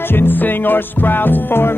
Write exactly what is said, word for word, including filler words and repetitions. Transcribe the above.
Ginseng or sprouts for